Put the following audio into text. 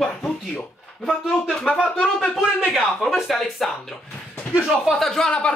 Guarda, oddio, mi ha fatto rompere pure il megafono. Questo è Alex Sandro. Io ce l'ho fatta giocare una partita.